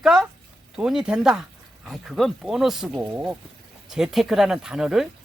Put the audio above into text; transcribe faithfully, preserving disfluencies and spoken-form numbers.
돈이 된다. 아, 그건 보너스고 재테크라는 단어를.